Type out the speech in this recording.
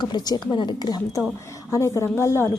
ప్రత్యేకమైన అనుగ్రహంతో అనేక రంగాల్లో.